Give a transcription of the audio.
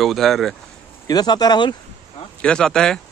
उधर किधर से आता है राहुल? किधर से आता है?